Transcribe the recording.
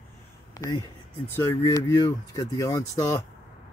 Okay, inside rear view, it's got the OnStar.